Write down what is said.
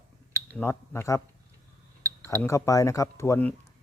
น็อตนะครับ ขันเข้าไปนะครับ ทวน